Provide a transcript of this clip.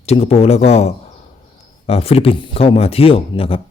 สิงคโปร์แล้วก็ ฟิลิปปินส์เข้ามาเที่ยวนะครับ